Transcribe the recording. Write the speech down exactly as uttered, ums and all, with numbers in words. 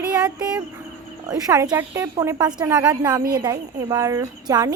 এরিয়াতে ওই সাড়ে চারটে পৌনে পাঁচটা নাগাদ নামিয়ে দেয়। এবার জার্নি।